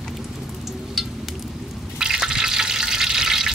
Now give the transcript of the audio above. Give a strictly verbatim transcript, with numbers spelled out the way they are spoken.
(no speech)